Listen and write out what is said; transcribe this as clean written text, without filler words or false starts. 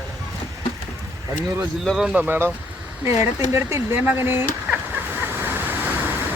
500 രൂപ ചില്ലറ ഉണ്ടോ മേഡം? മേഡത്തിന്റെ അടുത്തില്ലേ മകനെ?